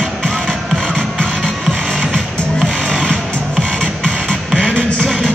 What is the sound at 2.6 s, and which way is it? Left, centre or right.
Music, right.